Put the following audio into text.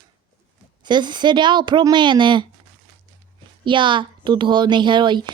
Це серіал про мене. Я тут головний герой.